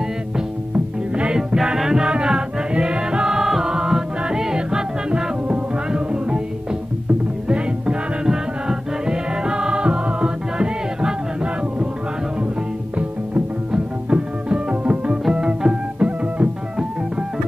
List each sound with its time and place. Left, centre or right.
0.7 s music: right
7.4 s music: centre
13.7 s music: right